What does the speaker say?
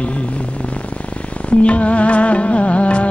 ഞാൻ.